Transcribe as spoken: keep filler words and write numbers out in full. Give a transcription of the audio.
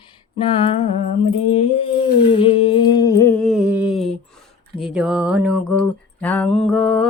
নাম রে। যে জন গৌরাঙ্গ।